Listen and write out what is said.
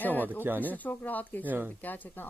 yani. Evet, o kışı çok rahat geçirdik gerçekten.